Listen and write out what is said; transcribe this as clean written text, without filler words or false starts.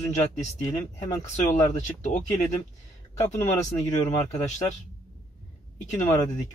Caddesi diyelim. Hemen kısa yollarda çıktı. Okeyledim. Kapı numarasını giriyorum arkadaşlar. 2 numara dedik.